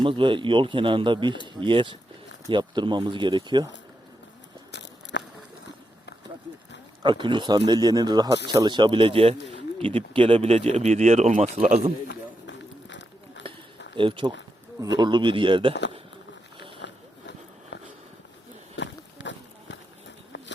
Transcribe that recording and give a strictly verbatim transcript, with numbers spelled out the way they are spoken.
Ve yol kenarında bir yer yaptırmamız gerekiyor. Akülü sandalyenin rahat çalışabileceği, gidip gelebileceği bir yer olması lazım. Ev çok zorlu bir yerde.